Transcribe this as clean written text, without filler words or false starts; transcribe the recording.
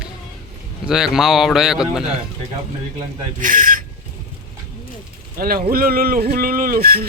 જો એક માવો આપણો એક જ બને. કંઈક આપને વિકલાંગતા આપી હોય. એટલે હુલુ લુલુ હુલુ લુલુ.